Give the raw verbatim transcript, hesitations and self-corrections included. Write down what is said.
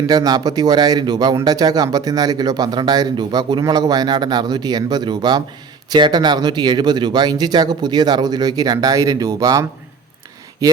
നാൽപ്പത്തി ഓരായിരം രൂപ. ഉണ്ടച്ചാക്ക് അമ്പത്തിനാല് കിലോ പന്ത്രണ്ടായിരം രൂപ. കുരുമുളക് വയനാടൻ അറുന്നൂറ്റി എൺപത് രൂപ. ചേട്ടൻ അറുന്നൂറ്റി എഴുപത് രൂപ. ഇഞ്ചിച്ചാക്ക് പുതിയത് അറുപത് കിലോയ്ക്ക് രണ്ടായിരം രൂപ.